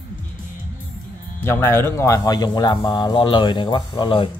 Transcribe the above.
Dòng này ở nước ngoài họ dùng làm lo lời này các bác, lo lời.